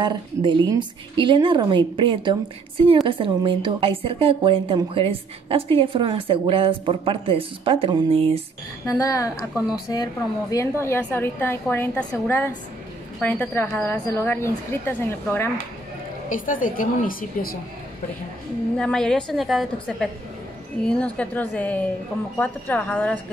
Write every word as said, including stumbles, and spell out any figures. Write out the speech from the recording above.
Del I M S S, Elena Romay Prieto, señaló que hasta el momento hay cerca de cuarenta mujeres las que ya fueron aseguradas por parte de sus patrones. Dando a, a conocer, promoviendo, ya hasta ahorita hay cuarenta aseguradas, cuarenta trabajadoras del hogar ya inscritas en el programa. ¿Estas de qué municipios son, por ejemplo? La mayoría son de acá de Tuxtepec y unos que otros de como cuatro trabajadoras que